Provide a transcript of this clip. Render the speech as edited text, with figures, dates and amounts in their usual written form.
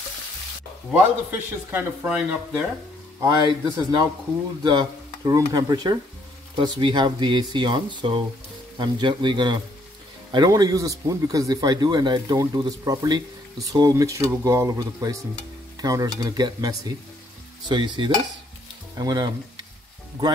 While the fish is kind of frying up there, this is now cooled to room temperature. Plus we have the AC on, so I'm gently gonna, I don't want to use a spoon because if I do and I don't do this properly, this whole mixture will go all over the place and the counter is gonna get messy. So you see this? I'm gonna grind.